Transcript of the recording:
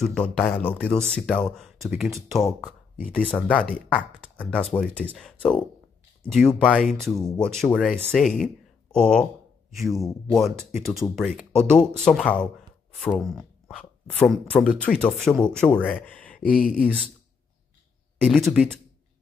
Do not dialogue. They don't sit down to begin to talk this and that. They act, and that's what it is. So do you buy into what Sowore is saying, or you want a total break? Although somehow from the tweet of Sowore, he is a little bit